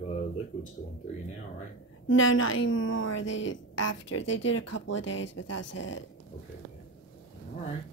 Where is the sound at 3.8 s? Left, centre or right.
Left.